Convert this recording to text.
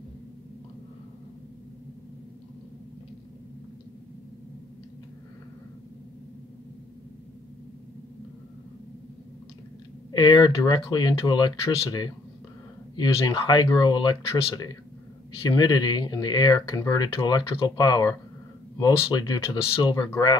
Air directly into electricity using hygroelectricity. Humidity in the air converted to electrical power, mostly due to the silver